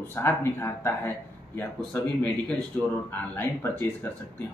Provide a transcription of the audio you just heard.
साथ निखारता है। ये आपको सभी मेडिकल स्टोर और ऑनलाइन परचेज कर सकते हैं।